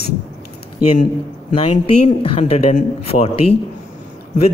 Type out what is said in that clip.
In 1940, with